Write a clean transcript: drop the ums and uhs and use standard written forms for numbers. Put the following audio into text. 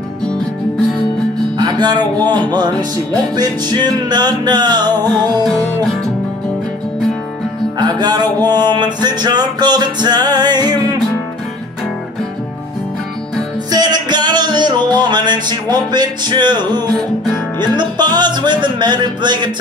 I got a woman, she won't be true, no, no. I got a woman, stay drunk all the time. Said I got a little woman and she won't be true. In the bars with the men who play guitar.